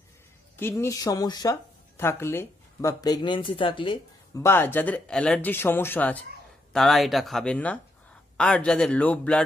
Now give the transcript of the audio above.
কিডনির সমস্যা থাকলে বা প্রেগনেন্সি থাকলে বা যাদের অ্যালার্জির সমস্যা আছে তারা এটা খাবেন না। আর যাদের লো ব্লাড